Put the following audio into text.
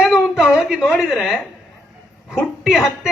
ಏನು ಅಂತ ಹೋಗಿ ನೋಡಿದ್ರೆ ಹುಟ್ಟಿ 10.